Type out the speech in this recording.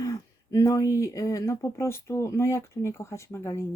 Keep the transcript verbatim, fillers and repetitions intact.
No i y, no po prostu, no jak tu nie kochać Megalini?